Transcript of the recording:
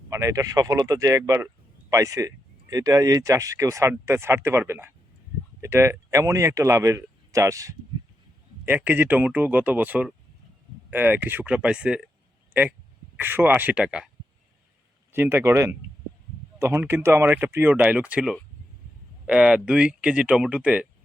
মানে এটা সফলতা যে একবার পাইছে, এটা এই চাষ কেউ ছাড়তে ছাড়তে পারবে না। এটা এমনই একটা লাভের চাষ। 1 কেজি টমেটো গত বছর কৃষকরা পাইছে 180 টাকা। চিন্তা করেন, তখন কিন্তু আমার একটা প্রিয় ডায়লগ ছিল, 2 কেজি টমেটোতে।